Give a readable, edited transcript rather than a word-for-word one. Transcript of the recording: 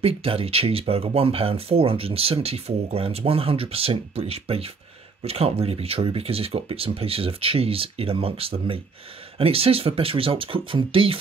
Big Daddy Cheeseburger, £1, 474 grams, 100% British beef, which can't really be true because it's got bits and pieces of cheese in amongst the meat. And it says for best results, cook from